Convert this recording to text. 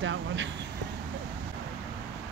That one.